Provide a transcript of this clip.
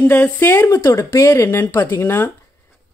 இந்த சேர்மத்தோட பேர் என்னன்னு பார்த்தீங்கன்னா